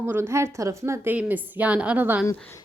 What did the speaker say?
Hamurun her tarafına değmesi, yani aralarının.